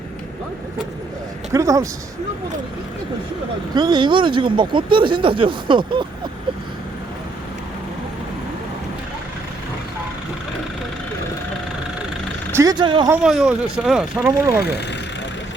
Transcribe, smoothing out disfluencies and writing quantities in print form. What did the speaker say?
난 괜찮은데. 그래도 한, 이것보다는 이게 더 심해가지고. 그게 이거는 지금 막 곧 떨어진다, 저. 지게차요, 하마요, 사람 올라가게.